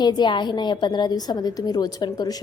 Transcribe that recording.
हे जे आहे ना, या 15 दिवसामध्ये तुम्ही रोज पण करू शकता.